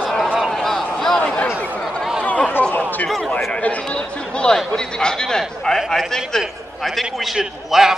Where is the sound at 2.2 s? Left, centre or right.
Left.